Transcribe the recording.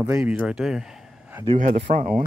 Babies right there. I do have the front on.